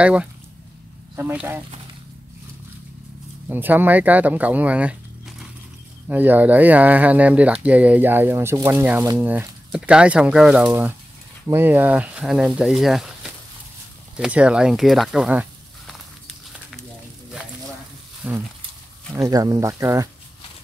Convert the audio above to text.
Quá. Sao mấy cái? Mình sắm mấy cái tổng cộng các bạn ơi. Bây giờ để hai anh em đi đặt về dài dài xung quanh nhà mình ít cái xong cái đầu mới anh em chạy xe lại đằng kia đặt các bạn ơi. Ừ. Bây giờ mình đặt.